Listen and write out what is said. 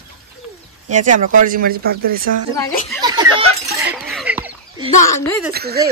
यहाँ चाहिँ हाम्रो कर्जी मर्जी पाक्दो रहेछ।